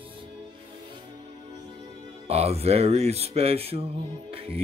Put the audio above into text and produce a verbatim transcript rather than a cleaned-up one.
A very special